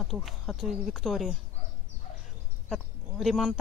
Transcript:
От Виктории. От ремонта.